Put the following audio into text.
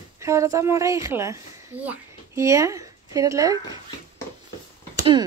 Gaan we dat allemaal regelen? Ja. Ja? Vind je dat leuk?